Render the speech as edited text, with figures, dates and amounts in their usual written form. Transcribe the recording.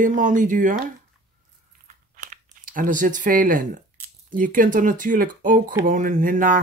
Helemaal niet duur. En er zit veel in. Je kunt er natuurlijk ook gewoon een